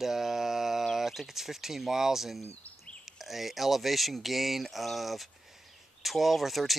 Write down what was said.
I think it's 15 miles and a elevation gain of 12 or 13.